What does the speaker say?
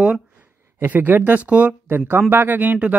If you get the score, then come back again to the